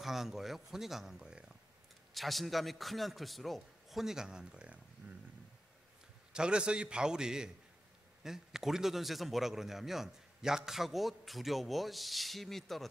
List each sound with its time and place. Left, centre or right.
0.0 s a man's voice: centre
2.1 s a man's voice: centre; by 5.2 s right
6.3 s a man's voice: centre